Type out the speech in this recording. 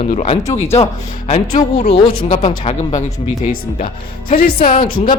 안쪽이죠. 안쪽으로 중간방 작은 방이 준비되어 있습니다. 사실상 중간